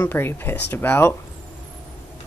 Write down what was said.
I'm pretty pissed about.